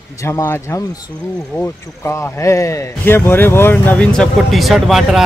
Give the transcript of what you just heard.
झमाझम शुरू हो चुका है। ये भोरे भोर नवीन सबको टी शर्ट बांट रहा।